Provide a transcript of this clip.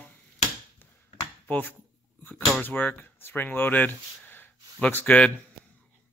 Both covers work, spring loaded, looks good.